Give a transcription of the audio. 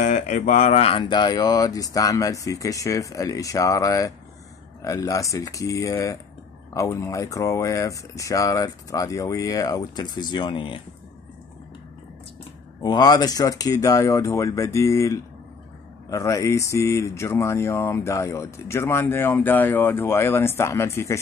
عبارة عن دايود يستعمل في كشف الإشارة اللاسلكية أو المايكروويف، الإشارة الراديوية أو التلفزيونية. وهذا ال Schottky diode هو البديل الرئيسي لل germanium diode. ال germanium diode هو أيضا يستعمل في كشف.